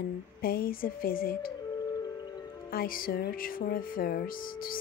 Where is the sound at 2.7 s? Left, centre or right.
Left.